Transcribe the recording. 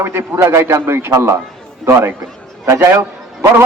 আগামীতে পুরা গাড়ি টানবো ইনশাল্লাহ, দোয়া রাখবেন। তা যাই হোক, বড়।